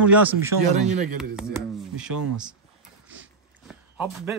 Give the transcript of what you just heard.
Yağsın, bir şey olmaz. Yarın yine geliriz ya. Bir şey olmaz. Abi ben